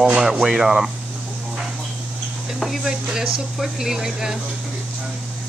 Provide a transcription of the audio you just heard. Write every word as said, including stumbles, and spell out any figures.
All that weight on them. Can't believe I did it so quickly like that.